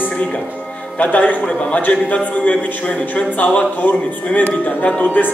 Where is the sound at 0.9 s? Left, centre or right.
Left.